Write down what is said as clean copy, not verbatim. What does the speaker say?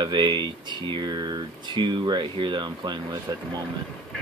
I have a tier 2 right here that I'm playing with at the moment.